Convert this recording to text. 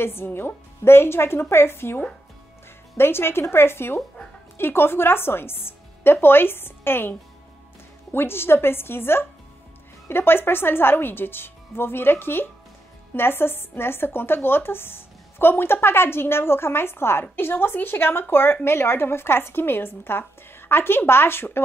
Vzinho. Daí a gente vai aqui no perfil. Daí a gente vem aqui no perfil e configurações. Depois em widget da pesquisa e depois personalizar o widget. Vou vir aqui nessa conta gotas. Ficou muito apagadinho, né? Vou colocar mais claro. A gente não consegui chegar a uma cor melhor, então vai ficar essa aqui mesmo, tá? Aqui embaixo eu